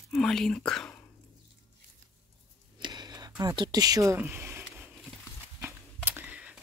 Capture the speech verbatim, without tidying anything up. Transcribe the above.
Малинка. А тут еще.